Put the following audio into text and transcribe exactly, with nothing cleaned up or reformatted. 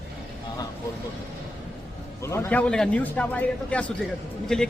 हाँ हाँ बोल बोल। और क्या बोलेगा, न्यू स्टाफ आएगा तो क्या सोचेगा तू उनके लिए?